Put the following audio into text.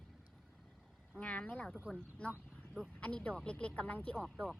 งามไหมเราทุกคนเนาะดูอันนี้ดอกเล็กๆกำลังที่ออกดอก